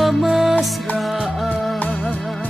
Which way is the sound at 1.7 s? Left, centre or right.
Left.